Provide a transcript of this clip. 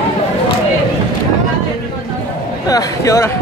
Y ahora.